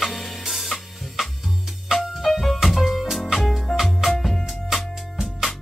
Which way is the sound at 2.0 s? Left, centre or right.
Centre.